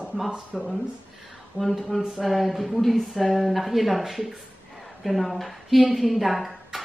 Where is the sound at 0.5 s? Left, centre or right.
Centre.